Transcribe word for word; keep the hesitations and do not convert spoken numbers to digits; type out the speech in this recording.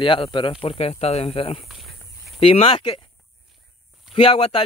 Pero es porque he estado enfermo. Y más que fui a Guatemala.